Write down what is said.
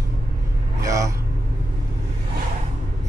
Ja.